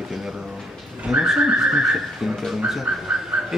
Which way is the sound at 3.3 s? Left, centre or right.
Right.